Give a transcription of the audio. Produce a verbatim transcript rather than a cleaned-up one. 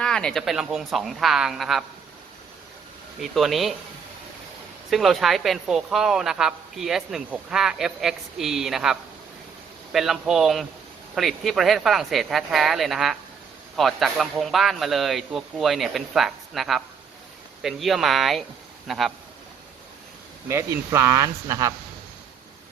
น้าเนี่ยจะเป็นลำโพง สอง ทางนะครับ มีตัวนี้ ซึ่งเราใช้เป็น Focal นะครับ พี เอส หนึ่งหกห้า เอฟ เอ็กซ์ อี นะครับ เป็นลำโพงผลิตที่ประเทศฝรั่งเศสแท้ ๆ เลยนะฮะ ถอดจากลำโพงบ้านมาเลย ตัวกรวยเนี่ยเป็น flax นะครับ เป็นเยื่อไม้นะครับ Made in France นะครับ